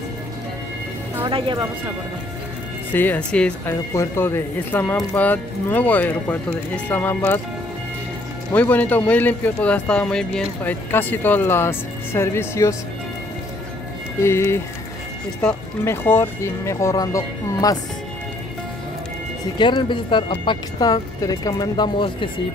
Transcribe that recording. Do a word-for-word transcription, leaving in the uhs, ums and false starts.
Ahora ya vamos a abordar. Sí, así es, aeropuerto de Islamabad, nuevo aeropuerto de Islamabad. Muy bonito, muy limpio, todo está muy bien, hay casi todos los servicios y está mejor y mejorando más. Si quieren visitar a Pakistán, te recomendamos que si.